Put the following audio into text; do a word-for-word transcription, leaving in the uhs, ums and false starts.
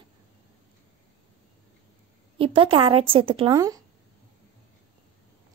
இப்போ கேரட் சேர்த்துக்கலாம்.